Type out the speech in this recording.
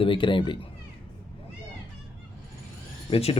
வைக்கிறேன். இப்படி வச்சுட்டு.